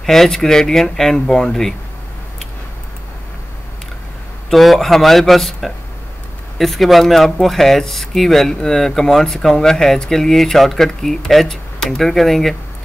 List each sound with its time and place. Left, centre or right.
0.0 s speech: centre
4.5 s speech: centre